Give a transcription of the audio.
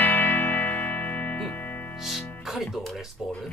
うん、しっかりとレスポール。